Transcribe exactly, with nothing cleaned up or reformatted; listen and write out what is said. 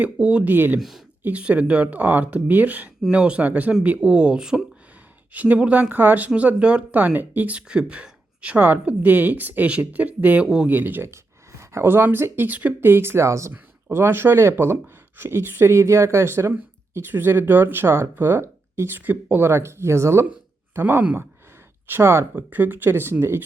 U diyelim. X üzeri dört artı bir ne olsun arkadaşlar? Bir u olsun. Şimdi buradan karşımıza dört tane x küp çarpı dx eşittir du gelecek. Ha, o zaman bize x küp dx lazım. O zaman şöyle yapalım. Şu x üzeri yedi arkadaşlarım x üzeri dört çarpı x küp olarak yazalım. Tamam mı? Çarpı kök içerisinde x.